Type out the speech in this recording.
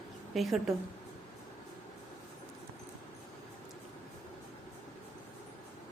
வேகட்டும்.